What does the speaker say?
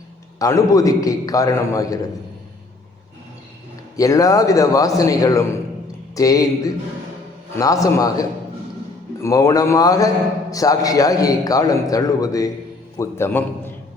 அனுபூதிக்கு காரணமாகிறது. எல்லாவித வாசனைகளும் தேய்ந்து நாசமாக மௌனமாக சாட்சியாகி காலம் தள்ளுவது உத்தமம்.